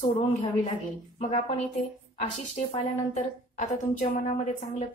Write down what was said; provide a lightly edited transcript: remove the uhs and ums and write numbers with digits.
सोडवून घ्यावी लागेल. मग आपण इथे अशी स्टेप आल्यानंतर आता तुमच्या मनामध्ये चांगलं.